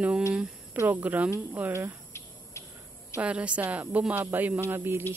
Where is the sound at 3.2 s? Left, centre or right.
Centre.